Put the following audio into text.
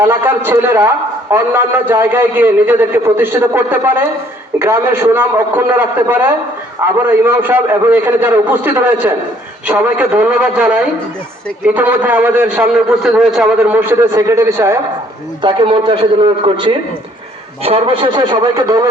এলাকার ছেলেরা অন্যান্য জায়গায় গিয়ে নিজেদেরকে প্রতিষ্ঠিত করতে পারে, গ্রামের সুনাম অক্ষুণ্ণ রাখতে পারে। আবার ইমাম সাহেব এবং এখানে যারা উপস্থিত রয়েছেন সবাইকে ধন্যবাদ জানাই। ইতিমধ্যে আমাদের সামনে উপস্থিত হয়েছে আমাদের মসজিদের সেক্রেটারি সাহেব, তাকে মঞ্চে আসার জন্য অনুরোধ করছি। সর্বশেষে সবাইকে ধন্যবাদ।